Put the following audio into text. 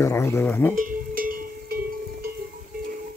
كيرعاو دابا هنا.